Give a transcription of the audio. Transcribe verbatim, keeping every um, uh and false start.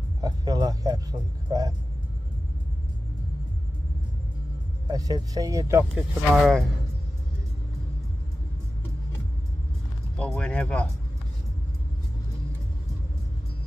I feel like absolute crap. I said, see your doctor tomorrow. Or whenever.